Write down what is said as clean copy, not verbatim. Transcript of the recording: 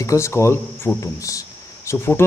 Particles called photons. So photon.